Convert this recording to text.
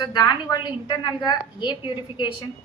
so దాన్ని వాళ్ళు ఇంటర్నల్గా ఏ ప్యూరిఫికేషన్